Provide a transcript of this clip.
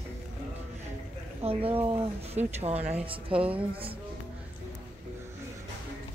A little futon, I suppose.